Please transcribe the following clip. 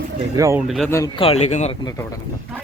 ഗ്രൗണ്ടിൽ കളിയൊക്കെ നടക്കുന്നുണ്ട് കേട്ടോ ഇവിടെ. കണ്ടോ.